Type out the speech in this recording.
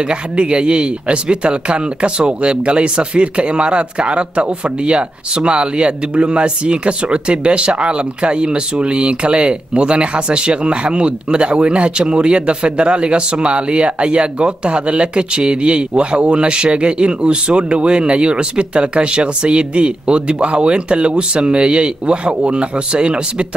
Dhagaxdhigayay cisbitalkan kasoo qeyb galay safiirka Imaaraadka Carabta u fadhiya Soomaaliya, diblomaasiyiin ka socotay beesha caalamka iyo mas-uuliyiin kale. Mudane Xasan Sheekh Maxamuud, madaxweynaha Jamhuuriyadda Federaaliga Soomaaliya, ayaa goobta hadalla ka jeediyey. Waxa uuna sheegay in uu soo dhoweynayo cisbitalkan Sheekh Sayidi oo dib haweenta lagu sameeyey. Waxa uuna xusay in.